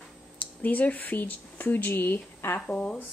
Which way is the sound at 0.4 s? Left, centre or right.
Left.